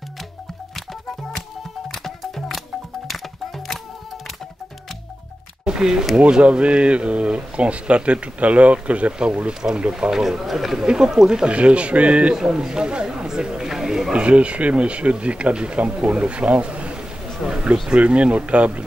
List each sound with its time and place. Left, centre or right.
1.9 s music: centre
5.7 s speech: centre
9.3 s speech: centre
10.2 s speech: centre
11.2 s speech: right
12.4 s speech: centre
14.1 s speech: right
17.4 s a sound: centre
17.8 s speech: right